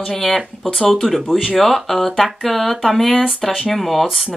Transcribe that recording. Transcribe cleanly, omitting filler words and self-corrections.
Samozřejmě po celou tu dobu, že jo, tak tam je strašně moc.